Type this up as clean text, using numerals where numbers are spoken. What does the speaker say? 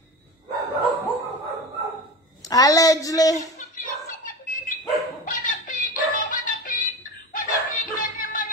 Allegedly.